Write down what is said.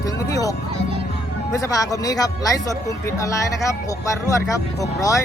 ถึงวันที่ 6 พฤษภาคมนี้ครับไลฟ์สดกลุ่มปิดออนไลน์นะครับ 6 วันรวดครับ